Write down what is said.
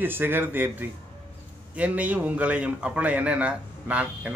சிகரத்தேற்றி என்னையும் உங்களையும் அப்படின்னா என்னென்னா நான் என்ன.